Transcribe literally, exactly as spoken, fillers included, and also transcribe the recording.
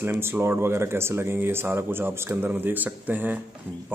Slim slot वगैरह कैसे लगेंगे, ये सारा कुछ आप इसके अंदर में देख सकते हैं।